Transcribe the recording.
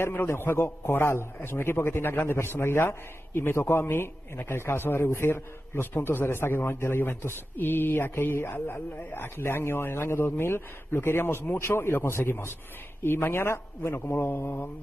Término de un juego coral. Es un equipo que tiene una grande personalidad y me tocó a mí, en aquel caso, reducir los puntos de destaque de la Juventus. Y aquel año, en el año 2000, lo queríamos mucho y lo conseguimos. Y mañana, bueno, como